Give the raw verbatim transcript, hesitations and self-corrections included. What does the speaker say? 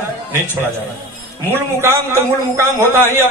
नहीं छोड़ा जाएगा। मूल मुकाम तो मूल मुकाम होता ही।